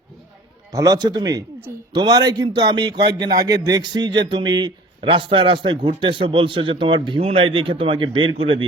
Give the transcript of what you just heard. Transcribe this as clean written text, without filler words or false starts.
ভালো আছো তুমি? জি। তোমারে কিন্তু আমি কয়েকদিন আগে দেখছি যে তুমি রাস্তায় রাস্তায় ঘুরতেছো, বলছো যে তোমার ভিউ নাই দেখে তোমাকে বের করে দিয়ে।